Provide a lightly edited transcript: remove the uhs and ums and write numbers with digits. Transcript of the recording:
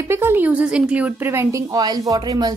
Typical uses include preventing oil-water emulsion.